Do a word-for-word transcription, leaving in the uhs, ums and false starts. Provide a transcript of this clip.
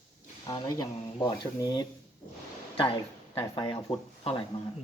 อ่าแล้วอย่างบอร์ดชุดนี้ จ่ายจ่ายไฟ output เท่าไหร่มาครับ?